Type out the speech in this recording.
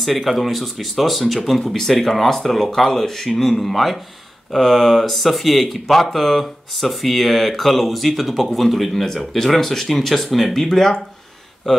Biserica Domnului Iisus Hristos, începând cu biserica noastră locală și nu numai, să fie echipată, să fie călăuzită după cuvântul lui Dumnezeu. Deci vrem să știm ce spune Biblia.